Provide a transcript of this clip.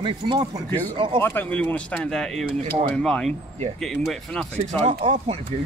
I mean, from my point of view, I don't really want to stand out here in the pouring rain, getting wet for nothing. See, from our point of view,